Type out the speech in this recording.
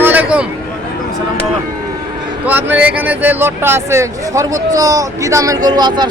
আলাইকুম। তো আপনার এখানে যে লটটা আছে, সর্বোচ্চ কি দামের গরু আছে আর